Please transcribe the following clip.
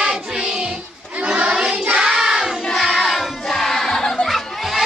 Dream. I'm going down, down, down.